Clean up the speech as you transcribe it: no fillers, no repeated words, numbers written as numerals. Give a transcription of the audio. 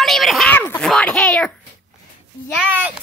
Don't even have butt hair! Yet.